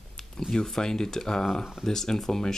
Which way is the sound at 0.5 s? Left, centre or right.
Centre.